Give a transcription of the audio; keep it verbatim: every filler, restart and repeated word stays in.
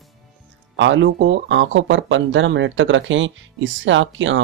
आलू को आंखों पर पंद्रह मिनट तक रखें, इससे आपकी आंखों।